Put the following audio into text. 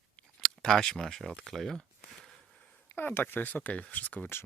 Taśma się odkleja. A tak to jest ok, wszystko wytrzyma.